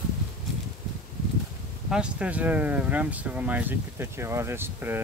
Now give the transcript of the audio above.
Astăzi vreau să vă mai zic câte ceva despre